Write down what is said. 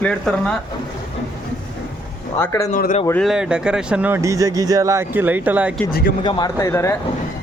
Plate ಥರನ. ಆ ಕಡೆ ನೋಡಿದ್ರೆ ಒಳ್ಳೆ ಡೆಕೋರೇಷನ್ನು, DJ ಗೀಜೆ ಎಲ್ಲ ಹಾಕಿ, ಲೈಟ್ ಎಲ್ಲ ಹಾಕಿ ಜಿಗಮಿಗ ಮಾಡ್ತಾ ಇದ್ದಾರೆ.